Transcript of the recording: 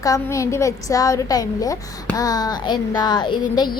വേണ്ടി വെച്ച ആ ഒരു ടൈമിൽ എന്താ ഇതിന്റെ ഈ